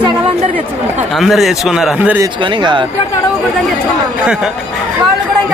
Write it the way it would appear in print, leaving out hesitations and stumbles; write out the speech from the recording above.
అందరు తెచ్చుకున్నారు, అందరు తెచ్చుకొని ఇంకా. వాళ్ళు కూడా.